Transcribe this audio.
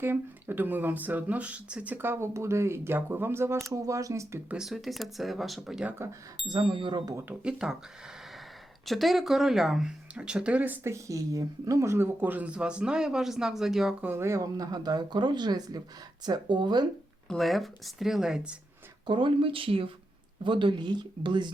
Я думаю, вам все одно ж це цікаво буде. І дякую вам за вашу уважність. Підписуйтеся, це ваша подяка за мою роботу. І так, чотири короля, чотири стихії. Ну, можливо, кожен з вас знає ваш знак зодіаку, але я вам нагадаю: король жезлів – це Овен, Лев, Стрілець. Король мечів – Водолій, Близнюк.